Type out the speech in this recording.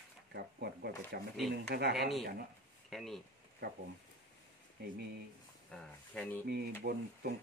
ครับ งวดประจำวันที่ 1 ธันวาคม แค่นี้ อาจารย์เนาะ แค่นี้ ครับผม นี่มี แค่นี้ มีบนต